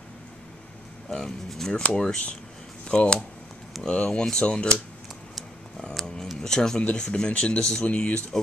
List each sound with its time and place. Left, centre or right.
1.1 s speech: centre
6.4 s speech: centre
6.8 s speech: left